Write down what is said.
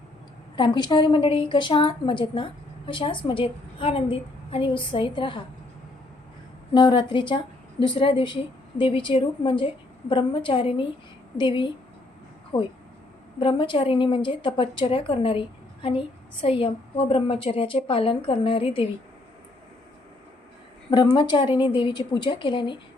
रामकृष्ण हरी मंडळी, कशा आहात? मजेत ना? अशाच मजेत, आनंदित आणि उत्साहित राहा. नवरात्रीच्या दुसऱ्या दिवशी देवीचे रूप म्हणजे ब्रह्मचारिणी देवी होय. ब्रह्मचारिणी म्हणजे तपश्चर्या करणारी आणि संयम व ब्रह्मचर्याचे पालन करणारी देवी. ब्रह्मचारिणी देवीची पूजा केल्याने.